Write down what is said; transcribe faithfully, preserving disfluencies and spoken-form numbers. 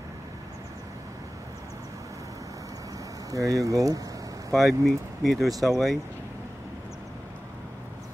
There you go. Five meters away.